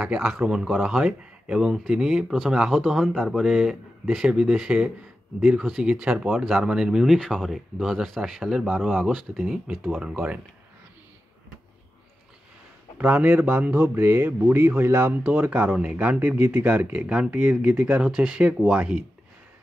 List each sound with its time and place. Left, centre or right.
0.0 s speech: centre
8.6 s speech: centre
10.0 s speech: centre
12.9 s speech: right
15.2 s speech: centre